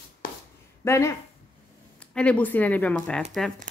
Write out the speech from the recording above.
Bene, e le bustine le abbiamo aperte.